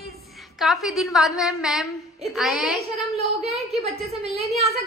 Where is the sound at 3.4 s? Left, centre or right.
Centre.